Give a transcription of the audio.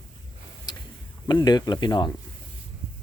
มันดึกแล้วพี่น้อง